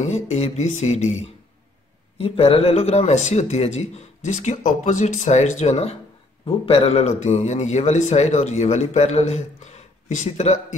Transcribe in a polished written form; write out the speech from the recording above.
है ABCD। ये पैरेललोग्राम ऐसी होती है जी जिसकी ऑपोजिट साइड जो है ना वो पैरेलल होती हैं, यानी ये वाली साइड और ये वाली पैरेलल है। इसी तरह।